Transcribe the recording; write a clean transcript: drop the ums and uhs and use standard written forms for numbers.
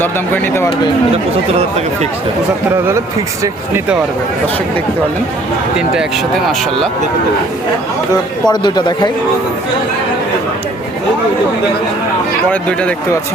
দরদাম করে নিতে পারবে। এটা 75,000 টাকা ফিক্সড। 75,000 ফিক্সড নিতে পারবে। দর্শক দেখতে পারলেন তিনটা একসাথে মার্শাল্লাহ। তো পরের দুইটা দেখাই, পরের দুইটা দেখতে পাচ্ছি।